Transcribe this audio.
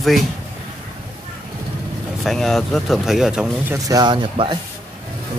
Vi. Phanh rất thường thấy ở trong những chiếc xe Nhật bãi.